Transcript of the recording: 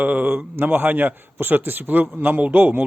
намагання поширити свій вплив на Молдову.